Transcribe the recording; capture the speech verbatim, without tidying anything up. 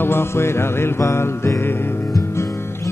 Agua fuera del balde.